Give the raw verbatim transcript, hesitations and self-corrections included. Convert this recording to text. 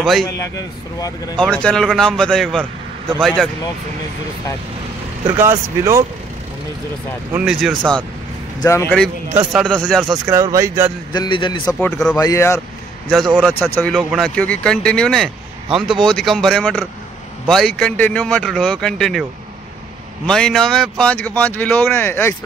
भाई शुरुआत करेंगे। अपने चैनल का नाम बताइए एक बार। तो भाई जाके उन्नीस जीरो सात, प्रकाश व्लॉग उन्नीस जीरो सात उन्नीस जीरो सात, जहाँ करीब दस साढ़े दस हज़ार सब्सक्राइबर भाई। जल्दी जल्दी सपोर्ट करो भाई यार, जैसे और अच्छा अच्छा व्लॉग बना, क्योंकि कंटिन्यू ने हम तो बहुत ही कम भरे मटर भाई, कंटिन्यू मटर ढो कंटिन्यू महीना में पाँच के पाँच व्लॉग ने।